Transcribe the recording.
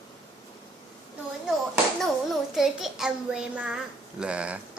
หนูซื้อที่แอมเวย์มา เหรอ